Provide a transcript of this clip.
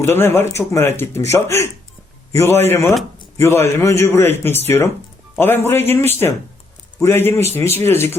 Burada ne var? Çok merak ettim şu an. Yol ayrımı. Yol ayrımı. Önce buraya gitmek istiyorum. Aa, ben buraya girmiştim. Buraya girmiştim. Hiçbir acıklı.